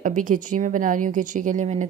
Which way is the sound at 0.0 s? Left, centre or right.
Right.